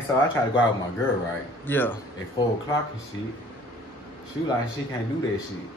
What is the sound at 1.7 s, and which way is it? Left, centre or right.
Speech, centre.